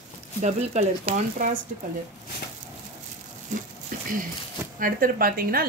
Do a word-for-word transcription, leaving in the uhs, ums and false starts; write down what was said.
Double colour, contrast colour. அடுத்தது பார்த்தீங்கன்னா.